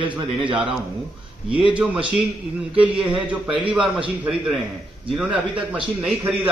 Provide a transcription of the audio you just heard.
मैं देने जा रहा हूं। ये जो मशीन इनके लिए है जो पहली बार मशीन खरीद रहे हैं, जिन्होंने अभी तक मशीन नहीं खरीदा।